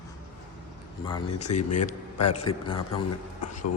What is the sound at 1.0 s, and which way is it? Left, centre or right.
A man's voice, centre.